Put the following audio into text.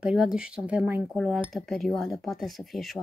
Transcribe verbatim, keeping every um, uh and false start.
Perioadă și să avem mai încolo o altă perioadă, poate să fie și o.